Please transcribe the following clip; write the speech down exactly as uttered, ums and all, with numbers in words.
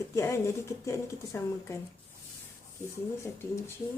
Ketiak kan, jadi ketiak ni kita samakan. Okey, sini satu inci.